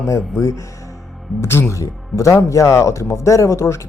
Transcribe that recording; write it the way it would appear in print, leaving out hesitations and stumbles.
В джунглі. Бо там я отримав дерево трошки.